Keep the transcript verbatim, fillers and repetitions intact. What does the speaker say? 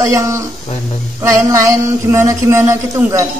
Yang lain-lain gimana-gimana gitu enggak.